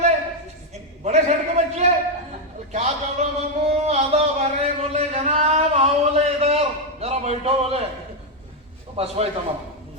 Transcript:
बड़े सेठ के बच्चे, क्या कर रहा मामू? आदाब. अरे बोले, जनाब आओ बोले, इधर जरा बैठो बोले. तो बसवायचा मग.